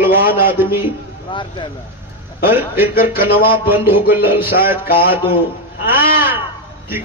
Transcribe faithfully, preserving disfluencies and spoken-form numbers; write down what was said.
बलवान आदमी अरे एकर कनवा बंद हो गल रहल शायद, कहा दो हाँ। कि।